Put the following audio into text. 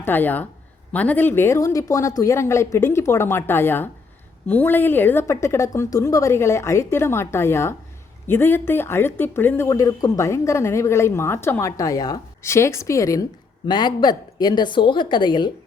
மாட்டாயா? மனதில் வேரூன்றி போன துயரங்களை பிடுங்கி போட மாட்டாயா? மூளையில் எழுதப்பட்டு கிடக்கும் துன்ப வரிகளை அழித்திட மாட்டாயா? இதயத்தை அழுத்தி பிழிந்து கொண்டிருக்கும் பயங்கர நினைவுகளை மாற்ற மாட்டாயா? ஷேக்ஸ்பியரின் மேக்பத் என்ற சோகக் கதையில்.